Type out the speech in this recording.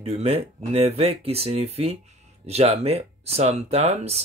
Demen. Never ki siyifi jamè. Sometimes.